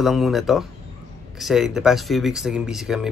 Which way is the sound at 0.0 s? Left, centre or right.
Centre.